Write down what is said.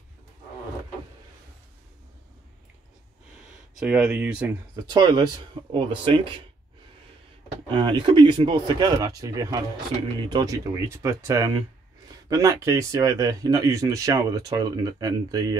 So you're either using the toilet or the sink. You could be using both together actually if you had something really dodgy to eat, but in that case you're not using the shower, the toilet and the